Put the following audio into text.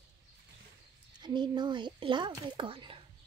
อันนี้น้อยละไว้ก่อน